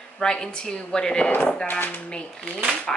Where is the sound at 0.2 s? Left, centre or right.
Centre.